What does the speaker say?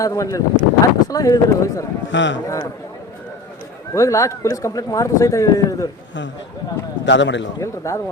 ಅದು ಮಾಡಲಿಲ್ಲ. 4 ಸಲ ಹೇಳಿದ್ರು ಹೋಗಿ ಸರ್. ಹೋಗಿ last police complaint ಮಾಡ್ದು ಸಹಿತ ಹೇಳಿದ್ರು. ದಾದ ಮಾಡಿಲ್ಲ ಅವ್ರು. ಇಲ್ರಿ, ದಾದ.